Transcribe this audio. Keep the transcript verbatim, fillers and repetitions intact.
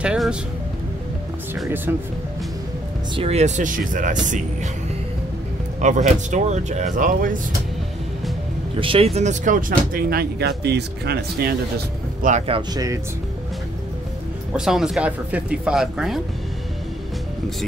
Tears. Serious, serious issues that I see. Overhead storage, as always. Your shades in this coach, not day night. You got these kind of standard just blackout shades. We're selling this guy for fifty-five grand. You can see.